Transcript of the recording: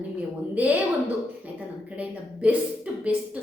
ನಿಮಗೆ ಒಂದೇ ಒಂದು, ಆಯಿತಾ, ನನ್ನ ಕಡೆಯಿಂದ ಬೆಸ್ಟ್ ಬೆಸ್ಟ್.